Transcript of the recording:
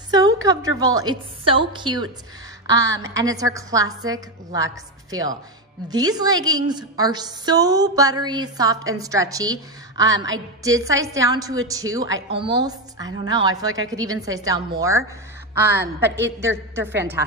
So comfortable. It's so cute. And it's our classic luxe feel. These leggings are so buttery, soft, and stretchy. I did size down to a 2. I don't know, I feel like I could even size down more. But they're fantastic.